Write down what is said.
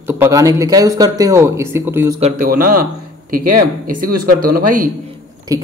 तो पकाने के लिए क्या यूज करते हो? इसी को तो यूज करते हो ना, ठीक है, इसी को यूज करते हो ना भाई, ठीक।